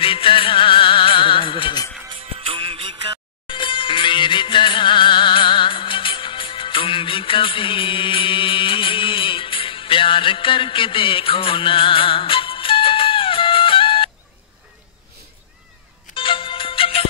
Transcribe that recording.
मेरी तरह तुम भी कभी प्यार करके देखो ना।